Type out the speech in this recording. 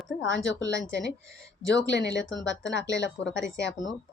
ಆಂಜೋಕುಲು ಅಂಚನೆ ಜೋಕ್ಲೆನ್ ಲೆತ್ತೊಂದು ಬತ್ತನ ಅಕ್ಲೆಲ ಪೂರ ಪರಿಚಯ ಆಪುಂಡು.